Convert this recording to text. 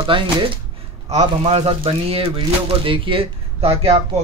बताएंगे। आप हमारे साथ बनिए, वीडियो को देखिए ताकि आपको।